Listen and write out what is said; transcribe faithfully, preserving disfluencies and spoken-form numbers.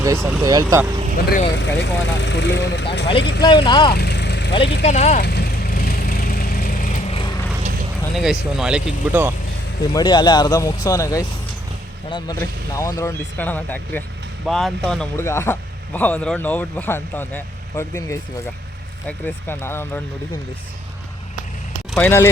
Guys ಅಂತ ಹೇಳ್ತಾ ಬನ್ರಿ. ಇವಾಗ ಕಳಿಕೋಣ ಕುಡ್ಲಿ ಇವನು ತಾಂಡ್ ಒಳಗಿಕ್ಲ ಇವನ ಒಳಗಿಕ್ಕನ ನಾನೇ ಗೈಸ್. ಇವನು ಒಳಗೆ ಇಕ್ಬಿಟ್ಟು ಈ ಮಡಿ ಅಲ್ಲೇ ಅರ್ಧ ಮುಗ್ಸೋಣ ಗೈಸ್. ಅಣ್ಣ ಬನ್ರಿ, ನಾವೊಂದು ರೌಂಡ್ ಇಸ್ಕೊಳಣ ಟ್ಯಾಕ್ಟ್ರಿ. ಬಾ ಅಂತವ ನಮ್ಮ ಹುಡುಗ, ಬಾ ಒಂದು ರೌಂಡ್ ಹೋಗ್ಬಿಟ್ಟು ಬಾ ಅಂತವನೆ. ಹೋಗ್ತೀನಿ ಗೈಸ್ ಇವಾಗ ಟ್ಯಾಕ್ಟ್ರಿ ಇಸ್ಕೊಂಡು ನಾನು ಒಂದು ರೌಂಡ್ ನೋಡಿದ್ದೀನಿ ಗೈಸ್ ಫೈನಲಿ.